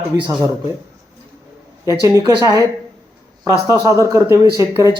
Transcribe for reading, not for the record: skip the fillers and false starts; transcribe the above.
20,000 रुपये. याचे निकष आहेत: प्रस्ताव सादर करतेवेळी शेतकऱ्याची.